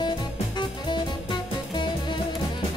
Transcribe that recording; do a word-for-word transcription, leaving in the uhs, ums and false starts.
(no speech)